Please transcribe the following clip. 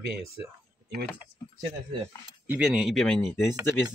边也是，因为现在是一边粘一边没粘，等于是这边是。